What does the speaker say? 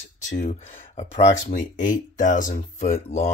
To approximately 8,000 foot long.